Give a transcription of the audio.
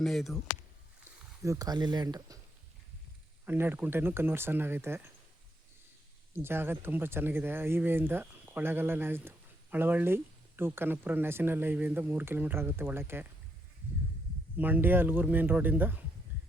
ಮನೆ ಇದು. ಇದು ಖಾಲಿ ಲ್ಯಾಂಡ್. 12 ಕುಂಟೆನೂ ಕನ್ವರ್ಷನ್ ಆಗೈತೆ. ಜಾಗ ತುಂಬ ಚೆನ್ನಾಗಿದೆ. ಹೈವೇಯಿಂದ Kollegal Malavalli to Kanakapura national ಹೈವೇಯಿಂದ 3 kilometre ಆಗುತ್ತೆ ಒಳಕ್ಕೆ. ಮಂಡ್ಯ ಅಲ್ಗೂರು ಮೇನ್ ರೋಡಿಂದ.